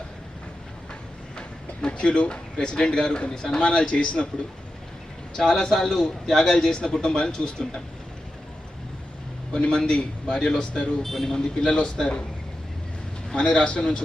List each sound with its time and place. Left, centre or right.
1.4 s speech: left
5.4 s a man's voice: centre
9.5 s a man's voice: left; by 11.3 s centre
11.3 s a man's voice: centre
13.3 s a man's voice: left